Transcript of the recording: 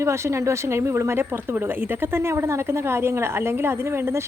ഒരു വർഷം 2 വർഷം കഴിയുമ്പോൾ ഇവളുമാരെ പുറത്ത് വിടുക. ഇതൊക്കെ തന്നെ അവിടെ നടക്കുന്ന കാര്യങ്ങൾ. അല്ലെങ്കിൽ അതിന് വേണ്ടുന്ന